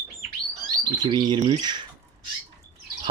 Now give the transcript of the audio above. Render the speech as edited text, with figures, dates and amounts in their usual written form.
2023.